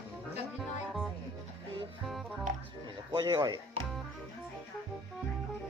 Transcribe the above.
กับนิดหน่อย นี่ก็คั่วยายอ้อย